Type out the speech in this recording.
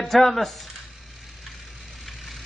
Thomas.